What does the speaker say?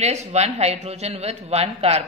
Replace one hydrogen with one carbon.